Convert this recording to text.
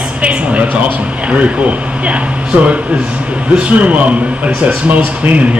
Basically. Oh, that's awesome. Yeah. Very cool. Yeah. So is this room, like I said, it smells clean in here.